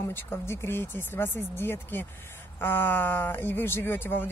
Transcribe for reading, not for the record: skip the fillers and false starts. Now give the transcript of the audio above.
Мамочка в декрете, если у вас есть детки, и вы живете в